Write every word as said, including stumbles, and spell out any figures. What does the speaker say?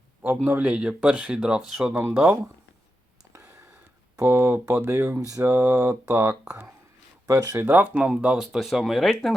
Обновлення. Перший драфт, що нам дав? По- Подивимося так. Перший драфт нам дав сто сьомий рейтинг.